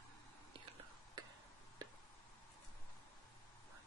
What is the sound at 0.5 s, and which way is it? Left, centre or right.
Whispering, right.